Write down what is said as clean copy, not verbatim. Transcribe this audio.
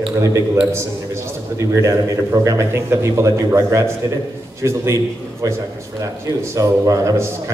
Really big lips, and it was just a really weird animated program. I think the people that do Rugrats did it. She was the lead voice actress for that too. So that was kind